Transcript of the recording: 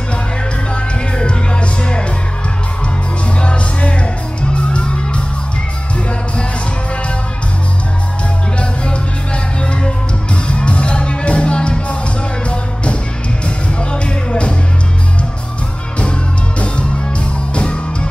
About everybody here, if you guys share. But you gotta share. You gotta pass them around. You gotta throw them to the back of the room. You gotta give everybody a ball. Sorry, brother. I love you anyway.